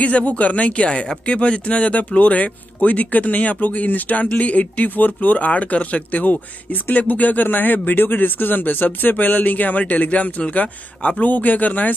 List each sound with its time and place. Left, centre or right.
0.0 s speech: left